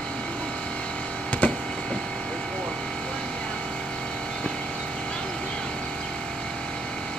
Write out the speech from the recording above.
There's one. One down.